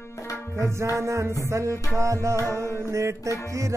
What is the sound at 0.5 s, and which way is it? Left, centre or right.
Music, right.